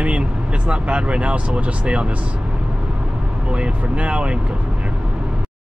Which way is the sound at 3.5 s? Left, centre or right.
Right.